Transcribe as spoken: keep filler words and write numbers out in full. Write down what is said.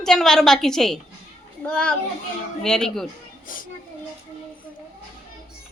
વારો બાકી છે. Very good.